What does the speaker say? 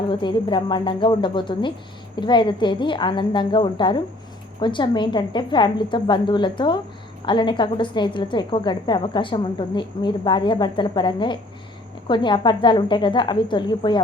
తేదీ బ్రహ్మాండంగా ఉండబోతుంది. 25వ తేదీ ఆనందంగా ఉంటారు. కొంచెం ఏంటంటే ఫ్యామిలీతో, బంధువులతో, అలానే కాకుండా స్నేహితులతో ఎక్కువ గడిపే అవకాశం ఉంటుంది. మీరు భార్యాభర్తల పరంగా కొన్ని అపార్థాలు ఉంటాయి కదా, అవి తొలగిపోయే.